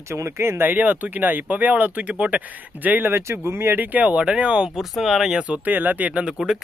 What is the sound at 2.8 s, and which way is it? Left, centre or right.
Speech, right.